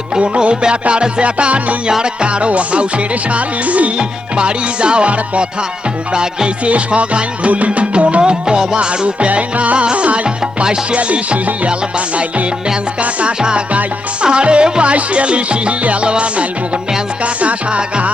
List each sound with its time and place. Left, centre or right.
0.6 s music: right
3.9 s music: right
6.7 s music: right
8.2 s music: right
10.2 s music: right
10.9 s music: right
14.2 s music: right